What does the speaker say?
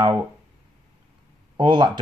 Now, all that